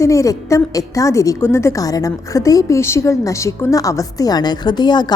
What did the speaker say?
രക്തം എത്താതിരിക്കുന്നത് കാരണം ഹൃദയപേശികൾ നശിക്കുന്ന അവസ്ഥയാണ് ഹൃദയാഘാതം.